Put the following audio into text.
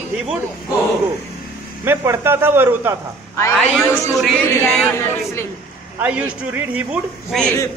He would go. मैं पढ़ता था, वह रोता था। I used to read, he would sleep. I used to read, he would weep.